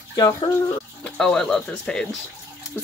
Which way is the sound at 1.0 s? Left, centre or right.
Centre.